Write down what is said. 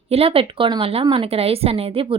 ఇలా పెట్టుకోవడం వల్ల మనకి రైస్ అనేది.